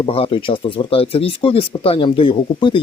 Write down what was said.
Багато і часто звертаються військові з питанням, де його купити.